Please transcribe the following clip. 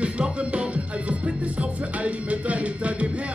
Loch im Bauch, also spit ich auch für all die Mütter hinter dem Herd.